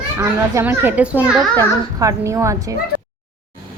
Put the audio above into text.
আনারস যেমন খেতে সুন্দর তেমন খাটনিও আছে।